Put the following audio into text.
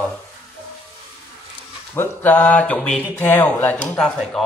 Bước chuẩn bị tiếp theo là chúng ta phải có.